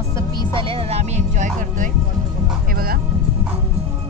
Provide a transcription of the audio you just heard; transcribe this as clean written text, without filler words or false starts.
मस्त पीस आले, आता आम्ही एन्जॉय करतोय. हे बघा.